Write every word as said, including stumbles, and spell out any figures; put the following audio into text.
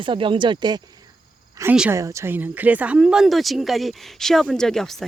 그래서 명절 때 안 쉬어요, 저희는. 그래서 한 번도 지금까지 쉬어본 적이 없어요.